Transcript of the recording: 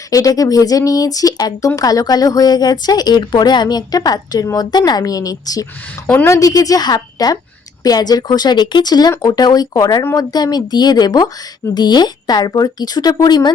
এটাকে ভেজে নিয়েছি, একদম কালো কালো হয়ে গেছে। এরপরে আমি একটা পাত্রের মধ্যে নামিয়ে নিচ্ছি। অন্যদিকে যে হাফটা পেঁয়াজের খোসা রেখেছিলাম ওটা ওই কড়ার মধ্যে আমি দিয়ে দেব। দিয়ে তারপর কিছুটা পরিমাণ